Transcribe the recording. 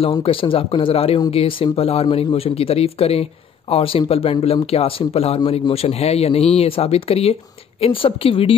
Long questions आपको नज़र आ रहे होंगे। Simple harmonic motion की तारीफ़ करें और सिंपल पेंडुलम क्या simple harmonic motion है या नहीं, ये साबित करिए। इन सब की वीडियो।